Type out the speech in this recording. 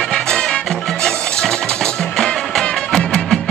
(no speech)